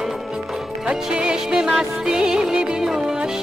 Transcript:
تا چشم مستی می‌بینی.